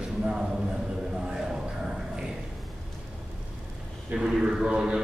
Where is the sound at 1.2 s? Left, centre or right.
Centre.